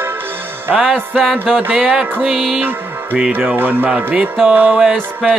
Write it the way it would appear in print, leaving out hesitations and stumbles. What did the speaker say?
A santo de aquí, pido un mal grito.